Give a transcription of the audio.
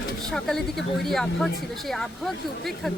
সকালের দিকে বৈরী আবহাওয়া ছিল, সেই আবহাওয়াকে উপেক্ষা।